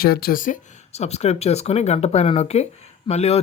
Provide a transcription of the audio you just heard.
Share చేసి subscribe చేసుకుని గంట పైన నొక్కి మళ్ళీ.